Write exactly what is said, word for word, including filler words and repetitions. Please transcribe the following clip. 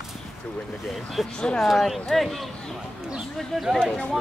To win the game. So Hey, this is a good pitch. I want.